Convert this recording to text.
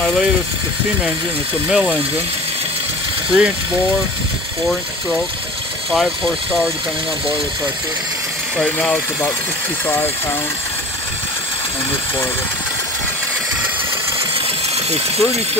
My latest steam engine, it's a mill engine, 3-inch bore, 4-inch stroke, 5 horsepower depending on boiler pressure. Right now it's about 65 pounds on this boiler. It's 36.